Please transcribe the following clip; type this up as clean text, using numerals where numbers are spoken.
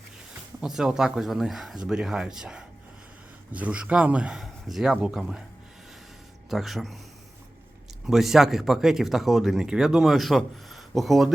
Оце отак ось вони зберігаються. З грушками, з яблуками. Так що без всяких пакетів та холодильників. Я думаю, що у холодильнику.